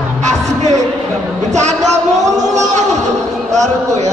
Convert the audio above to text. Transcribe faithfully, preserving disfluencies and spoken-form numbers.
Asik. Bercanda mulu lah. Baru tuh ya.